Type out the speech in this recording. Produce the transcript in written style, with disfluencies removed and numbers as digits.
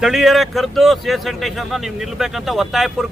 ಸ್ಥಳೀಯರೇ ಕರೆದು CS Venkatesh ನೀವು ನಿಲ್ಬೇಕಂತ ಒತ್ತಾಯಪೂರ್ವಕ.